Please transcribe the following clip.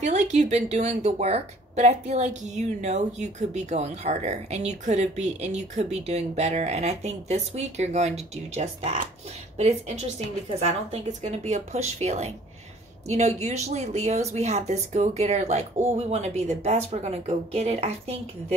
Feel like you've been doing the work, but I feel like you know you could be going harder and you could be doing better. And I think this week you're going to do just that. But it's interesting because I don't think it's going to be a push feeling. You know, usually Leos, we have this go-getter, like, oh, we want to be the best. We're going to go get it. I think